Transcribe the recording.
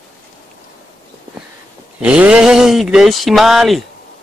Ej, gde si mali?